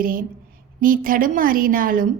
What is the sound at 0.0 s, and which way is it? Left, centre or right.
A woman's voice, right.